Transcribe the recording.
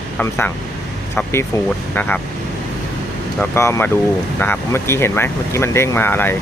คำสั่ง Shopee Food นะครับ แล้วก็มาดูนะครับ เมื่อกี้เห็นไหมเมื่อกี้มันเด้งมาอะไร